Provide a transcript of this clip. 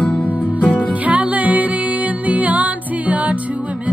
The cat lady and the auntie are two women.